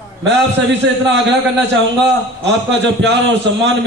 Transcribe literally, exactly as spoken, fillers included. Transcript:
मैं आप सभी से इतना आग्रह करना चाहूंगा, आपका जो प्यार और सम्मान।